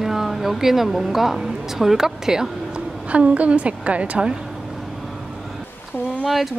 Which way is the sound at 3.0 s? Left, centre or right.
Right.